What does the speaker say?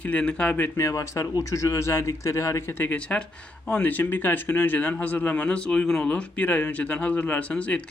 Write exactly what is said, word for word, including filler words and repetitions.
Etkilerini kaybetmeye başlar. Uçucu özellikleri harekete geçer. Onun için birkaç gün önceden hazırlamanız uygun olur. Bir ay önceden hazırlarsanız etkisi